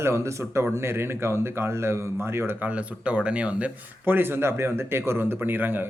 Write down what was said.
வந்து சுட்ட உடனே ரேணுகா வந்து காலில் மாரியோட காலில் சுட்ட உடனே வந்து போலீஸ் வந்து அப்படியே வந்து டேக் ஓவர் வந்து பண்ணிடுறாங்க.